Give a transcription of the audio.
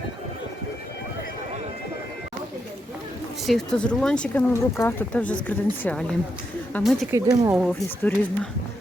Всі, хто з рулончиками в руках, то те вже з креденціалем. А ми тільки йдемо в офіс туризму.